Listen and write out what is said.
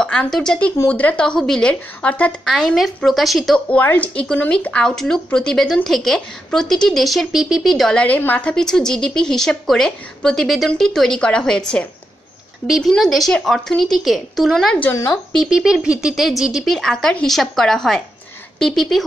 আন্তর্জাতিক মুদ্রা তহবিলের অর্থাৎ আইএমএফ প্রকাশিত ওয়ার্ল্ড ইকোনমিক আউটলুক প্রতিবেদন থেকে প্রতিটি দেশের পিপিপি ডলারে মাথাপিছু জিডিপি হিসাব করে প্রতিবেদনটি তৈরি করা হয়েছে। বিভিন্ন দেশের অর্থনীতিকে তুলনার জন্য পিপিপির ভিত্তিতে জিডিপির আকার হিসাব করা হয়। পিপিপি।